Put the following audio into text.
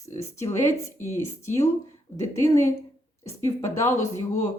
Стілець і стіл дитини співпадало з його.